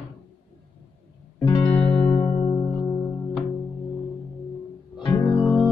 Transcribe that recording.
(no speech)